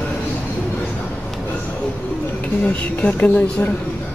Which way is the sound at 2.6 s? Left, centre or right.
Left.